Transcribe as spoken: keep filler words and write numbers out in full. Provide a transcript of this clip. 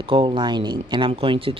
Gold lining, and I'm going to